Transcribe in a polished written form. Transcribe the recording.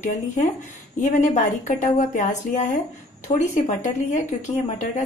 ली है। ये मैंने बारीक कटा हुआ प्याज लिया है, थोड़ी सी मटर ली है क्योंकि ये मटर का